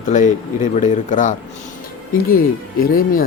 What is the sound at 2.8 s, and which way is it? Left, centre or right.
Speech, left.